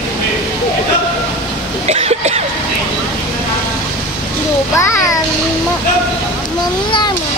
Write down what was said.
อยู่บ้าน มันไม่ได้เหมือน